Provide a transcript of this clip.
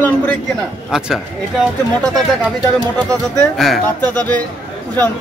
করে কেনা। আচ্ছা, এটা হচ্ছে মোটা তাজা গাভী যাবে মোটা তাজাতে, বাচ্চা যাবে।